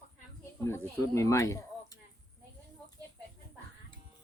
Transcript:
เนื้อสดๆใหม่ๆ ออกนะได้เงิน6-7-8,000 บาท.